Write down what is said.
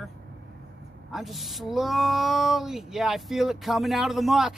I'm just slowly, yeah, I feel it coming out of the muck.